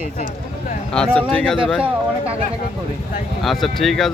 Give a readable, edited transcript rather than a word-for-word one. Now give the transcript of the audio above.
আচ্ছা ঠিক আছে ভাই। অনেক আগে থেকে করি। আচ্ছা ঠিক আছে।